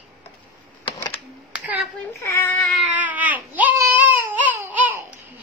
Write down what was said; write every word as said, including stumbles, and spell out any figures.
ขอบคุณค่ะ เย้